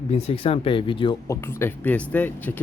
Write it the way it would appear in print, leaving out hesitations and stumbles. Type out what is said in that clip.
1080p video 30 FPS'te.